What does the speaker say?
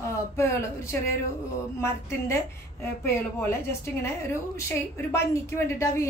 Pearl, ഒരു ചെറിയൊരു മരത്തിന്റെ പേള് പോലെ ജസ്റ്റ് ഇങ്ങനെ ഒരു ഭംഗിക്ക് വേണ്ടിയിട്ട് ആ.